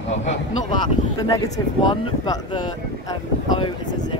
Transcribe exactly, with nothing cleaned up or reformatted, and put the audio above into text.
Not that. The negative one, but the um, O is a zero.